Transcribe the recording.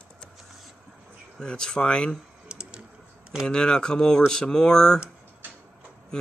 That's fine. And then I'll come over some more.